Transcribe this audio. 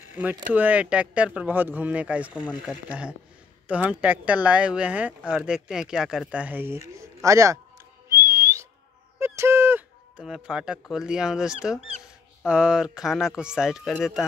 मिट्ठू है ट्रैक्टर पर बहुत घूमने का इसको मन करता है, तो हम ट्रैक्टर लाए हुए हैं और देखते हैं क्या करता है ये। आजा मिट्ठू। तो मैं फाटक खोल दिया हूँ दोस्तों और खाना को साइड कर देता।